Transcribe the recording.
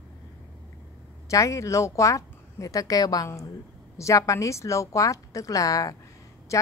Trái loquat, người ta kêu bằng Japanese loquat, tức là trái.